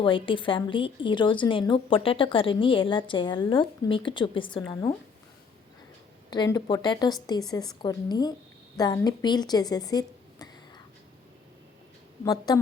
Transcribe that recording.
YT family, ఈరోజు నేను potato కర్రీని ఎలా చేయాలో మీకు చూపిస్తున్నాను. 2 పొటాటోస్ తీసేసుకొని దాన్ని పీల్ చేసేసి మొత్తం.